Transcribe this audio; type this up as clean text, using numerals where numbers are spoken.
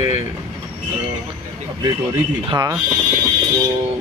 Update हो रही थी। हाँ। तो।